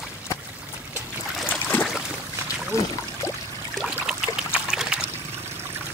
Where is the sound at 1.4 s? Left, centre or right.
Left.